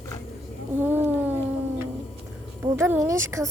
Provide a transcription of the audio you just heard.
Burada miniş.